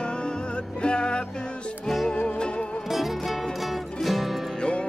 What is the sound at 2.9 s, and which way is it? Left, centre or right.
Music, centre.